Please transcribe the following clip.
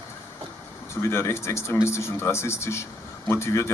Sowie der rechtsextremistisch und rassistisch motivierte.